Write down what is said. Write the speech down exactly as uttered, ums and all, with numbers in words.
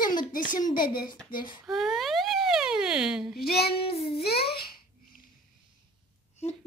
Muhteşem dedesidir. Ha. Remzi.